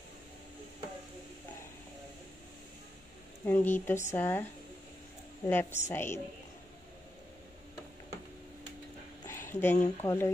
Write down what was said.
Nandito sa left side. Then, yung color.